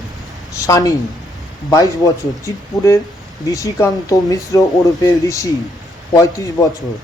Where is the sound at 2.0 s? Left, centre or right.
Centre.